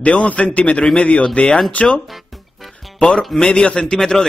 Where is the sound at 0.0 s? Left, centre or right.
Left.